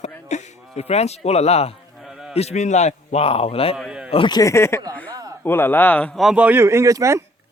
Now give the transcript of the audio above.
In French, oh la la. It mean like wow, right? Okay. Oh la la. How about you, Englishman?